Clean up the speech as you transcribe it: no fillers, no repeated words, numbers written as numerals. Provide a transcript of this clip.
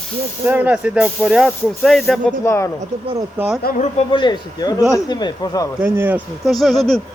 Все у нас іде в порядку, все йде по плану. А тепер отак. Там група болельщиків, воно засніми, пожалуйста. Конечно. Це ще ж один.